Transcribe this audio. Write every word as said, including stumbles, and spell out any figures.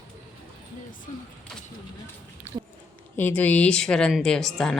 ಇದು ಈಶ್ವರನ ದೇವಸ್ಥಾನ.